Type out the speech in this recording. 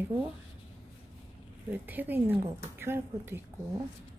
그리고 그 태그 있는 거고 QR코드 있고.